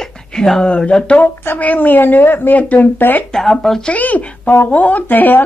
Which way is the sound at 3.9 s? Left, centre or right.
Left.